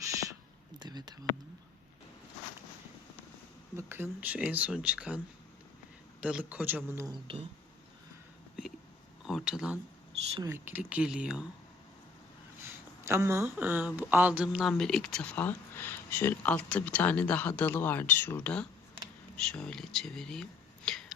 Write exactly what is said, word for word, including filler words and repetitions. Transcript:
Deve tabanım. Bakın şu en son çıkan dalı kocaman oldu. Ve ortadan sürekli geliyor. Ama e, bu aldığımdan beri ilk defa şöyle altta bir tane daha dalı vardı şurada. Şöyle çevireyim.